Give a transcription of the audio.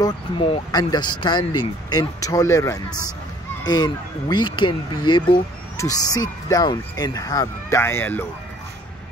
Lot more understanding and tolerance, and we can be able to sit down and have dialogue.